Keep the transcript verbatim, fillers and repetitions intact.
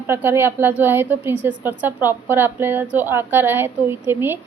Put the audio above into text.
प्रकारे आपला जो आहे तो प्रिन्सेस कटचा प्रॉपर आपल्याला जो आकार आहे तो इथे मी.